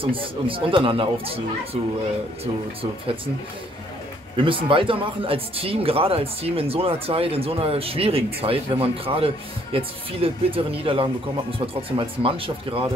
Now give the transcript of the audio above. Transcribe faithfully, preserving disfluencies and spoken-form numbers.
Uns, uns untereinander aufzu, zu, äh, zu, zu fetzen. Wir müssen weitermachen als Team, gerade als Team in so einer Zeit, in so einer schwierigen Zeit, wenn man gerade jetzt viele bittere Niederlagen bekommen hat, muss man trotzdem als Mannschaft gerade